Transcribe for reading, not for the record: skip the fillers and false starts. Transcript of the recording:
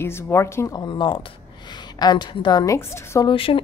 Is working or not. And the next solution